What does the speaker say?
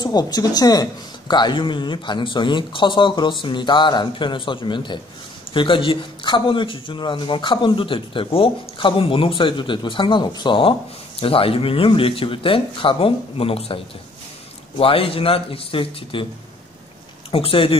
수가 없지, 그치? 그러니까 알루미늄이 반응성이 커서 그렇습니다 라는 표현을 써주면 돼. 그러니까 이 카본을 기준으로 하는 건 카본도 돼도 되고 carbon monoxide도 돼도 상관없어. 그래서 알루미늄 reactive than carbon monoxide. Why is not extracted? Oxide.